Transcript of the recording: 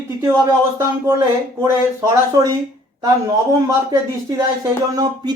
তৃতীয়ভাবে অবস্থান করে সরাসরি তার নবম ভাবকে দৃষ্টি দেয়, সেই জন্য।